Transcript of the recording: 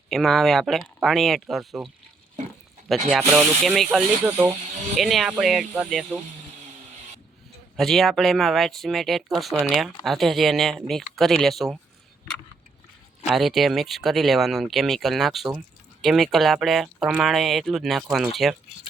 એમાં હવે આપણે પાણી એડ કરશું. પછી આપણે ઓલું કેમિકલ લીધું હતું, એને આપણે એડ કરી દઈશું. હજી આપણે એમાં white cement add કરશું અને હાથેથી એને મિક્સ કરી લેશું. આ રીતે મિક્સ કરી લેવાનું અને કેમિકલ નાખશું. કેમિકલ આપણે પ્રમાણે એટલું જ નાખવાનું છે.